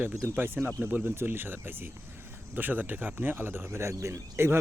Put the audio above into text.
বেতন পাইছেন, আপনি বলবেন 40,000 পাইছি, 10,000 টাকা আপনি আলাদাভাবে রাখবেন। এইভাবে।